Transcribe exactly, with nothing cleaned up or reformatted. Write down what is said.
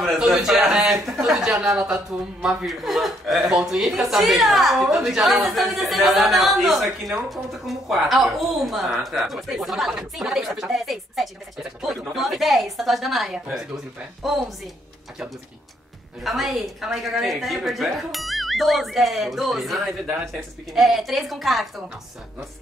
Todo dia, né? Todo dia nela tatua uma vírgula. Ponto. Ninguém fica sabendo. Mentira! Todo dia Nossa, vocês estão me Não, não, não. decepcionando. Isso aqui não conta como quatro. Ó, uma. Ah, tá. Três, quatro, cinco, seis, sete, oito, nove, dez. Tatuagem da Maia. onze, doze no pé. Onze. Aqui, ó, duas aqui. Calma aí, calma aí que agora eu até Tem aqui no pé? perdi a conta. Doze, é, doze. Ah, é verdade, tem essas pequenininhas. É, três com cacto. Nossa. Nossa.